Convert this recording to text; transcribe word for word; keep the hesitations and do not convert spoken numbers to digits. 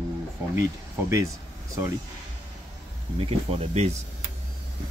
For mid, for bass, sorry. You make it for the bass.